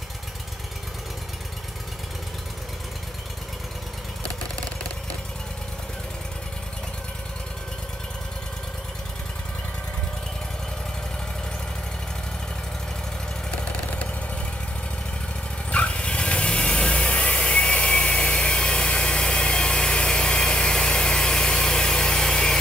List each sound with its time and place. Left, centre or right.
15.7 s vehicle: left